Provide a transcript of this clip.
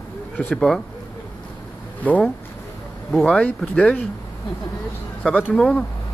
Je sais pas. Bon, bourrail, petit-déj. Ça va tout le monde?